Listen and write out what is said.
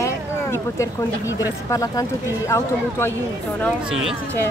Di poter condividere, si parla tanto di auto mutuo aiuto, no? Sì. Cioè,